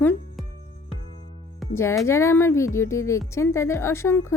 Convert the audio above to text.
যারা যারা আমার ভিডিওটি দেখছেন তাদের অসংখ্য।